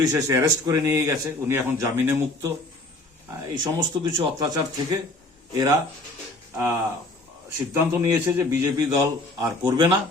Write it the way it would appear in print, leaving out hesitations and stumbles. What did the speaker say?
Police এসে arrest করে নিয়ে গেছে, উনি এখন জামিনে মুক্ত। এই সমস্ত কিছু অত্যাচার থেকে এরা সিদ্ধান্ত নিয়েছে যে বিজেপি দল আর করবে না।